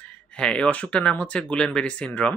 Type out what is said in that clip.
হ্যাঁ, এই অসুখটার নাম হচ্ছে গুলেনবেরি সিনড্রোম।